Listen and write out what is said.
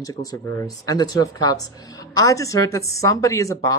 Pentacles reverse and the Two of Cups. I just heard that somebody is about